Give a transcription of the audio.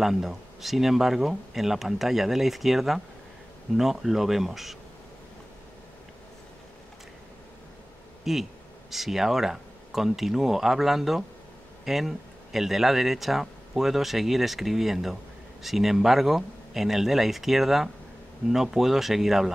Sin embargo, en la pantalla de la izquierda no lo vemos. Y si ahora continúo hablando, en el de la derecha puedo seguir escribiendo. Sin embargo, en el de la izquierda no puedo seguir hablando.